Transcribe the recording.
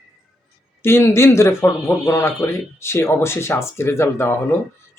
3 দিন ধরে ভোট গণনা করে সে অবশেষে আজকে রেজাল্ট দেওয়া হলো।